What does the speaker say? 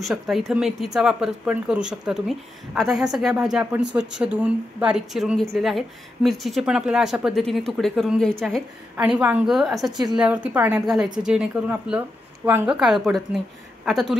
शकता. इथं मेथीचा वापर पण करू शकता तुम्ही. आता ह्या सगळ्या भाज्या आपण स्वच्छ धुवून बारीक चिरून घेतलेल्या आहेत. मिरचीचे पण आपल्याला अशा पद्धतीने तुकडे करून घ्यायचे आहेत आणि वांगं असं चिरल्यावरती पाण्यात घालायचं, जेणेकरून आपलं वांगं काळं पडत नाही. आता तुरी.